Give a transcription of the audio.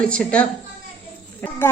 വിളിച്ചിട്ട്.